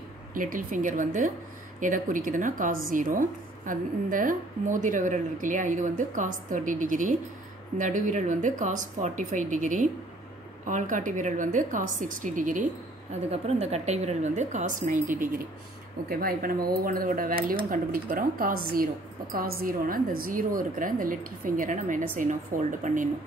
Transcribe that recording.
Little finger வந்து எதை குறிக்குதுன்னா cos 0. அந்த மோதிர விரல் இருக்கு இல்லையா, இது வந்து காஸ் 30 டிகிரி. நடுவிரல் வந்து காஸ் 45 டிகிரி. ஆள்காட்டி விரல் வந்து காஸ் 60 டிகிரி. அதுக்கப்புறம் இந்த கட்டை விரல் வந்து காஸ் 90 டிகிரி. ஓகேவா? இப்போ நம்ம ஒவ்வொன்றதோட வேல்யூவும் கண்டுபிடிக்க போகிறோம். காஸ் 0. இப்போ காஸ் 0னா இந்த 0 இருக்கிற இந்த லிட்டில் ஃபிங்கரை நம்ம என்ன செய்யணும்? ஃபோல்டு பண்ணிடணும்.